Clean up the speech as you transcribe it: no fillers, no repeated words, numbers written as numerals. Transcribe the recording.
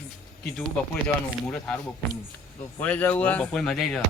કીધું બપોરે જવાનું, મુહૂર્ત સારું બપોરનું. બપોરે જવું હે? બપોરે મજા આવી જાય.